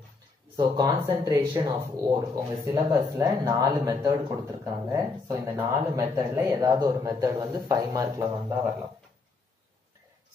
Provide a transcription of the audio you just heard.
So concentration of ஓர் உங்க சிலபஸ்ல 4 method கொடுத்துருக்காங்க. So இந்த 4 மெத்தட்ல ஏதாவது ஒரு மெத்தட் வந்து 5 மார்க்ல வந்தா வரலாம்.